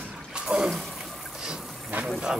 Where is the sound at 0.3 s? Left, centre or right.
Centre.